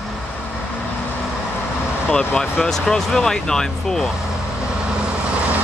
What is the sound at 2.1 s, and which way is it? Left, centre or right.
Speech, centre.